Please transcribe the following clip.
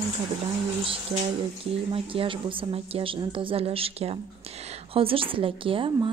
Bilan yuvishga yoki makiyaj bo'lsa, makiyajni tozalashga. Hozir sizlarga.